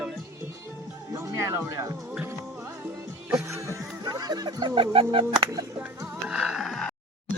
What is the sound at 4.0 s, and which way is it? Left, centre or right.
Speech, right.